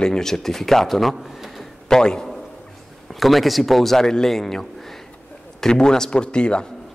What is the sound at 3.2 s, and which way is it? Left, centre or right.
Speech, centre.